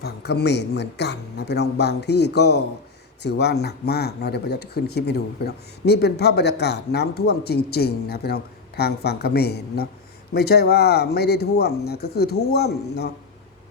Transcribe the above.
ฝั่งเขมรเหมือนกันนะพี่น้องบางที่ก็ถือว่าหนักมากเนาะเดี๋ยวผมจะขึ้นคลิปให้ดูพี่น้องนี่เป็นภาพบรรยากาศน้ำท่วมจริงๆนะพี่น้องทางฝั่งเขมรเนาะไม่ใช่ว่าไม่ได้ท่วมนะก็คือท่วมเนาะ